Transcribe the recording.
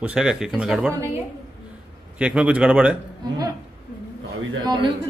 कुछ है क्या केक में गड़बड़? केक में कुछ गड़बड़ है? मम्मी।